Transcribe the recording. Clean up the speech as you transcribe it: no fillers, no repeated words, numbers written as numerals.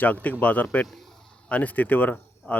जागतिक बाजारपेठ आणि स्थितीवर.